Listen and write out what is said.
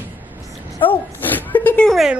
Oh, you ran.